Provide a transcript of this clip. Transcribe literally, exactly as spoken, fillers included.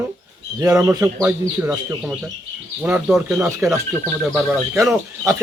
জিয়াউর রহমান সাহেব কয়েকদিন ছিল রাষ্ট্রীয় ক্ষমতায়, ওনার দল কেন আজকে রাষ্ট্রীয় ক্ষমতায় বারবার আসে কেন আজকে?